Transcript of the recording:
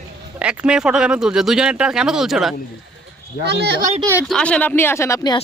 এক মেয়ের ফটো কেন তুলছো, দুজনেরটা কেন তুলছো না? আসেন আপনি, আসেন আপনি, আসেন।